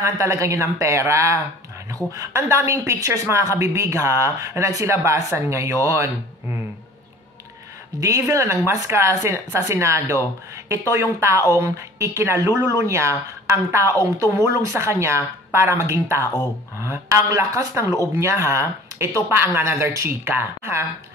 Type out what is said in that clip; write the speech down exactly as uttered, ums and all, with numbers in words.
Talaga niya ng pera. Ah, naku, ang daming pictures, mga kabibig ha, na nagsilabasan ngayon. Hmm. Devil na ng maskara sa Senado. Ito yung taong ikinalululo niya ang taong tumulong sa kanya para maging tao. Ha? Ang lakas ng loob niya ha. Ito pa ang another chika. Ha?